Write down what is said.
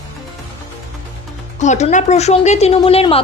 ঘটনা প্রসঙ্গে তৃণমূলের।